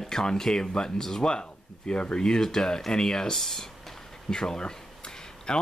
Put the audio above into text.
Concave buttons as well, if you ever used a NES controller. And